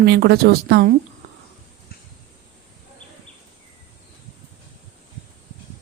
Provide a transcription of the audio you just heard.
మేము కూడా చూస్తాము.